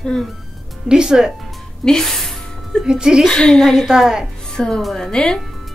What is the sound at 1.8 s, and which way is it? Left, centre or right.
Speech, centre.